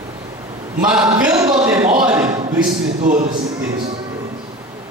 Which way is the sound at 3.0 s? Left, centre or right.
Right.